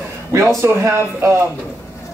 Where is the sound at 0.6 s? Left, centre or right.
Right.